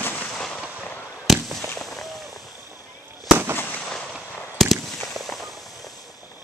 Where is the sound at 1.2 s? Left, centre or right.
Centre.